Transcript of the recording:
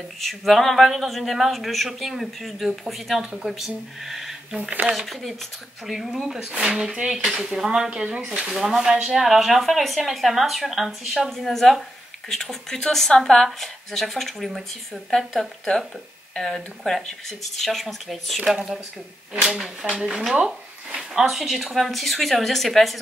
Je suis vraiment pas venue dans une démarche de shopping, mais plus de profiter entre copines. Donc là j'ai pris des petits trucs pour les loulous parce qu'on y était et que c'était vraiment l'occasion et que ça coûte vraiment pas cher. Alors j'ai enfin réussi à mettre la main sur un t-shirt dinosaure que je trouve plutôt sympa. Parce qu'à chaque fois je trouve les motifs pas top top. Donc voilà, j'ai pris ce petit t-shirt, je pense qu'il va être super content parce que Evan est fan de dino. Ensuite j'ai trouvé un petit sweat, on va me dire c'est pas la saison.